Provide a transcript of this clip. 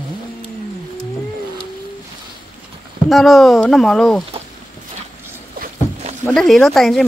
Nó lô, nó mò lô. Mà đất lý lô tay chứ.